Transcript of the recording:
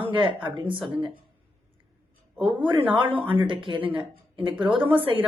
அப்படின்னு சொல்லுங்க. ஒவ்வொரு நாளும் ஆண்டவர்கிட்ட கேளுங்க. எனக்கு விரோதமா செய்யற.